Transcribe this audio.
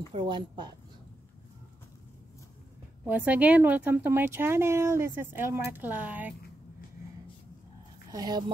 For one pot. Once again, welcome to my channel. This is Elmar Clark. I have